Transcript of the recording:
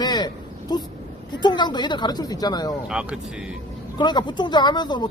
부총장도 애들 가르칠 수 있잖아요. 아, 그치. 그러니까 부총장 하면서 뭐.